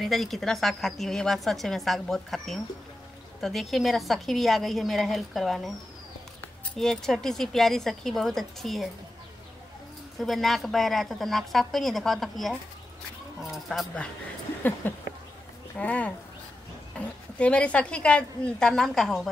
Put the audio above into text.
अनीता जी कितना साग खाती हो, ये बात सच है, मैं साग बहुत खाती हूँ। तो देखिए मेरा सखी भी आ गई है मेरा हेल्प करवाने। ये छोटी सी प्यारी सखी बहुत अच्छी है। सुबह नाक बह रहा था तो नाक साफ करिए, दिखाओ तक किया है। हाँ साफ बा। हाँ तो मेरी सखी का तार नाम का हो?